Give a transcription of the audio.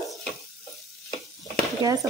Gas.